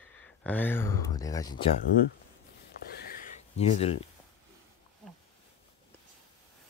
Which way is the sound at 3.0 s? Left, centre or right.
Left.